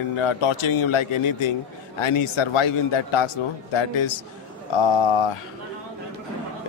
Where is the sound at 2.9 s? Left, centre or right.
Left.